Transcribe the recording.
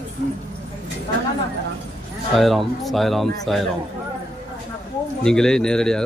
சாய்ராம் சாய்ராம் சாய்ராம். நீங்களே நேரடியாக.